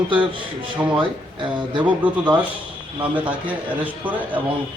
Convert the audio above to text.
সময় দেবব্রত দাস নামে তাকে অ্যারেস্ট করে এবং।